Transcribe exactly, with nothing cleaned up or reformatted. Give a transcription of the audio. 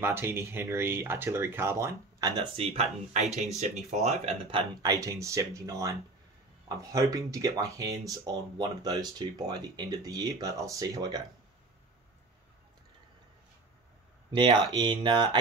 Martini Henry artillery carbine, and that's the pattern eighteen seventy-five and the pattern eighteen seventy-nine. I'm hoping to get my hands on one of those two by the end of the year, but I'll see how I go. Now, in uh,